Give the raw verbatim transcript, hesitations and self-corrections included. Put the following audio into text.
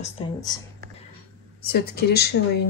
Останется. Все-таки решила я.